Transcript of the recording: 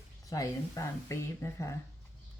ใส่น้ำตาลปี๊บนะคะ